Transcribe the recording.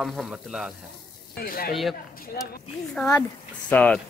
Mohammad Talal है। Tayyab. Saad. Saad.